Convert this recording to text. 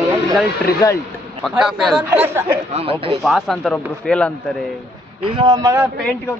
Result result ಪಕ್ಕಾ fail. ಒಬ್ರು pass ಅಂತಾರೆ, ಒಬ್ರು ಫೇಲ್ ಅಂತಾರೆ. ಈಗ ಮಗ ಪೇಂಟ್.